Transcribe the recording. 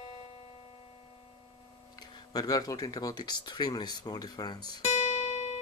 But we are talking about extremely small difference.